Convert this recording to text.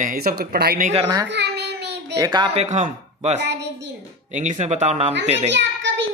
ये सब पढ़ाई नहीं करना है। एक आप एक हम, बस। इंग्लिश में बताओ, नाम दे देंगे।